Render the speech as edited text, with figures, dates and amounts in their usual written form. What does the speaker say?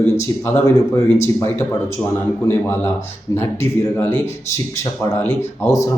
పదవిని ఉపయోగించి బయటపడవచ్చు అని అనుకునే వాళ్ళ నడ్డి విరగాలి, శిక్ష పడాలి. అవసరం.